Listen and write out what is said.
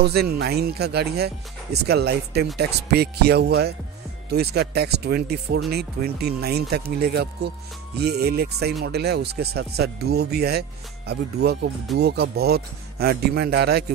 2009 का गाड़ी है, इसका life time tax पे किया हुआ है, तो इसका टैक्स 24 नहीं 29 तक मिलेगा आपको। ये LXI model है, उसके साथ साथ डुओ भी है। अभी डुओ का बहुत डिमांड आ रहा है।